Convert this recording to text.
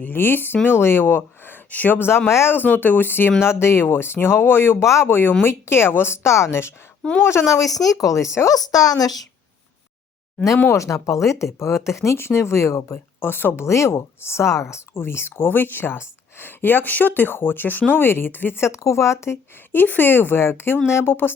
Лізь сміливо, щоб замерзнути усім на диво, сніговою бабою миттєво станеш, може, навесні колись розтанеш. Не можна палити піротехнічні вироби, особливо зараз, у військовий час. Якщо ти хочеш Новий рік відсвяткувати і феєрверки в небо.